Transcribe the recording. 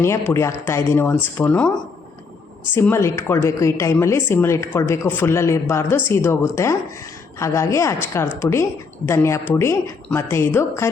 ಧನಿಯಾ ಪುಡಿ ಹಾಕ್ತಾಯಿದ್ದೀನಿ 1 ಸ್ಪೂನು. ಸಿಮ್ಮಲ್ಲಿ ಇಟ್ಕೊಳ್ಬೇಕು ಈ ಟೈಮಲ್ಲಿ, ಸಿಮ್ಮಲ್ಲಿ ಇಟ್ಕೊಳ್ಬೇಕು, ಫುಲ್ಲಲ್ಲಿ ಇರಬಾರ್ದು, ಸೀದೋಗುತ್ತೆ. ಹಾಗಾಗಿ ಅಚ್ಕಾರದ ಪುಡಿ, ಧನಿಯಾ ಪುಡಿ ಮತ್ತು ಇದು.